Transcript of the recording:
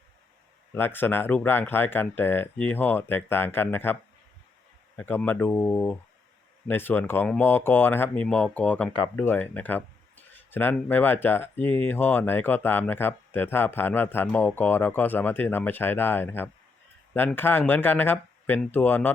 ลักษณะรูปร่างคล้ายกันแต่ยี่ห้อแตกต่างกันนะครับ แล้วก็มาดู ในส่วนของมอกนะครับ มีมอกกำกับด้วยนะครับ ฉะนั้นไม่ว่าจะยี่ห้อไหนก็ตามนะครับ แต่ถ้าผ่านมาตรฐานมอกเราก็สามารถที่จะนำมาใช้ได้นะครับ ด้านข้างเหมือนกันนะครับ เป็นตัวน็อต